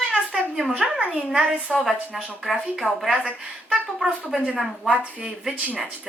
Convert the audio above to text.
No i następnie możemy na niej narysować naszą grafikę, obrazek, tak po prostu będzie nam łatwiej wycinać te